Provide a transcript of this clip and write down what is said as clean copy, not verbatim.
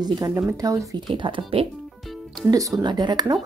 እዚህ ጋር እንደምታዩት ፊቴ ታጥቤ ንጹህና ደረቅ ነው።